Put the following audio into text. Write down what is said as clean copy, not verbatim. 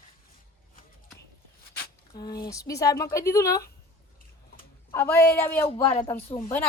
હા, એસપી સાહેબમાં કહી દીધું ને. હવે એ બે ઊભા રહે. તમે સોમભાઈ.